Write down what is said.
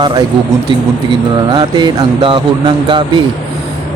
Ay gugunting-guntingin na natin ang dahon ng gabi.